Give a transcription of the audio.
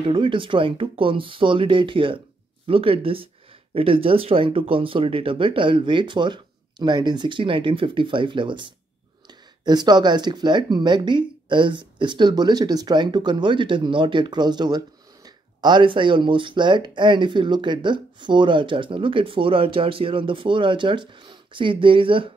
To do, it is trying to consolidate here. Look at this. It is just trying to consolidate a bit. I will wait for 1960, 1955 levels. Stochastic flat. MACD is still bullish. It is trying to converge. It has not yet crossed over. RSI almost flat. And if you look at the 4-hour charts, now look at 4-hour charts here. On the 4-hour charts, see there is a